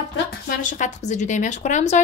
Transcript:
Qatiq, mana shu qatiq biz juda ham yaxshi ko'ramiz.